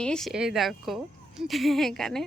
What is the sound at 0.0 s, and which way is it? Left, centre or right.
Speech, centre.